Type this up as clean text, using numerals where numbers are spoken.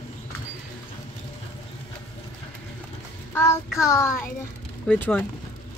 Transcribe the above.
Oh, card. Which one?